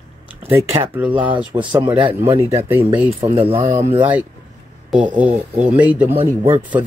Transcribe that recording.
They capitalized with some of that money that they made from the limelight, or made the money work for